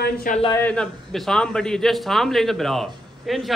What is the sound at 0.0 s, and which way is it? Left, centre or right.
Speech, left.